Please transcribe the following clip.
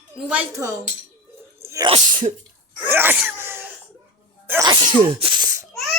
Mobile থও।